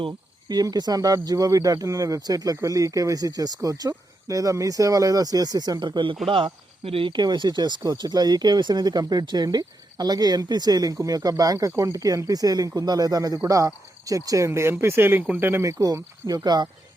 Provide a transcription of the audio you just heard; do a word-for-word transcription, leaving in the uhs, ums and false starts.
P M Kisan dot G O V dot in అనే వెబ్సైట్లోకి వెళ్ళి eKYC చేసుకోవచ్చు. లేదా మీ సేవ లేదా సిఎస్సి సెంటర్కి వెళ్ళి కూడా మీరు ఈకేవైసీ చేసుకోవచ్చు. ఇట్లా ఈకేవైసీ అనేది కంప్లీట్ చేయండి. అలాగే ఎన్పిసిఐ లింక్, మీ యొక్క బ్యాంక్ అకౌంట్కి ఎన్పిసిఐ లింక్ ఉందా లేదా అనేది కూడా చెక్ చేయండి. ఎన్పిసిఐ లింక్ ఉంటేనే మీకు ఈ యొక్క.